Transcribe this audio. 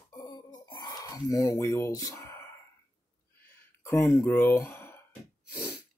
More wheels. Chrome grill.